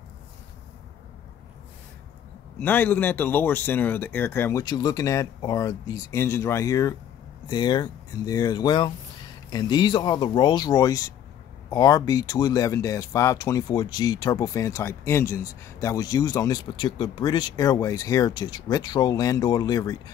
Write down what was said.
Now you're looking at the lower center of the aircraft. What you're looking at are these engines right here, there, and there as well. And these are the Rolls-Royce RB211-524G turbofan type engines that was used on this particular British Airways Heritage Retro Landor livery.